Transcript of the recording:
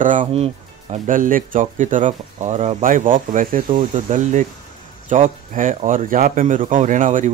रहा हूँ डल लेक चौक की तरफ और बाय वॉक। वैसे तो जो डल लेक चौक है और जहाँ पे मैं रुका हूँ रैनावारी,